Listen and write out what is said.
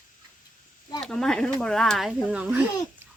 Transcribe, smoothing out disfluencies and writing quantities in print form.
หน่อไม้มันบ่หลายพี่น้อง